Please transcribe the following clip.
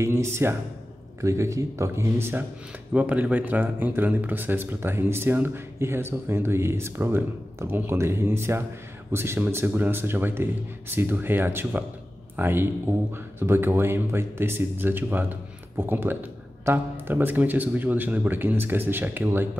Reiniciar. Clica aqui, toca em reiniciar e o aparelho vai estar entrando em processo para estar reiniciando e resolvendo aí esse problema, tá bom? Quando ele reiniciar, o sistema de segurança já vai ter sido reativado. Aí o desbloqueio OEM vai ter sido desativado por completo, tá? Então é basicamente esse o vídeo, vou deixando aí por aqui. Não esquece de deixar aquele like.